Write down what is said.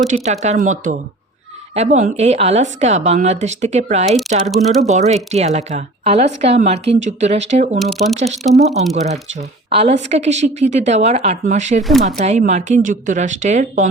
কোটি টাকার মতো। এবং এই আলাস্কা বাংলাদেশ থেকে প্রায় 4 গুণেরও বড় একটি এলাকা। আলাস্কা মার্কিন যুক্তরাষ্ট্রের 49তম অঙ্গরাজ্য। আলাস্কাকে স্বীকৃতি দেওয়ার 8 মাসের মাথায় মার্কিন যুক্তরাষ্ট্রের